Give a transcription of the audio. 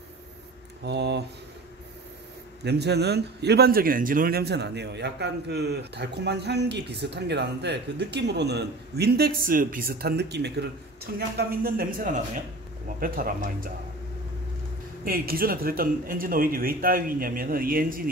냄새는 일반적인 엔진오일 냄새는 아니에요. 약간 그 달콤한 향기 비슷한 게 나는데 그 느낌으로는 윈덱스 비슷한 느낌의 그런 청량감 있는 냄새가 나네요. 고마 베타라 마인자. 기존에 들었던 엔진오일이 왜 따위냐면은 이 엔진이